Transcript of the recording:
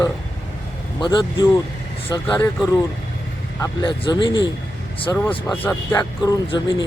मदत देऊन, सहकार्य करून आपल्या जमिनी सर्वस्वाचा त्याग करून जमिनी.